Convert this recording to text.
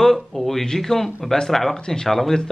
ويجيكم بأسرع وقت ان شاء الله.